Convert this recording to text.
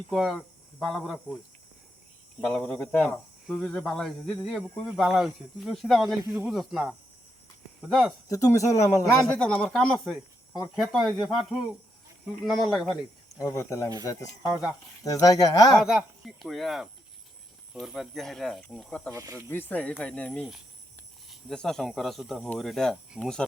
কয় বালা বুড়া কই? বালা বড় কইতাম। তুই যে বালা হয়েছে, যেটা যে কবি বালা হয়েছে, তুই তো সিধা বাঙালি কিছু বুঝস না, বুঝস? তো তুমি চলো আমার না, আমি যেতাম না, আমার কাম আছে, আমার খেত হয় যে ফাটু নামার লাগে পানি। ও তাহলে আমি যাইতেছি। হ্যাঁ, যা। তো জায়গা হ্যাঁ। হ্যাঁ, যা। কি কইয়াম ওর বাদ গিয়ে হেরা কোনো কথাবার্তা বিষয় এই পাই না আমি যে চশম করা সুতা হোর এটা মুসা।